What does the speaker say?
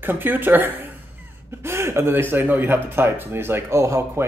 Computer. And then they say, no, you have to type. So then he's like, oh, how quaint.